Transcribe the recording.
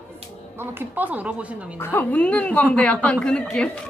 너무 기뻐서 울어보신 적 있나요? 웃는 광대 약간 그 느낌.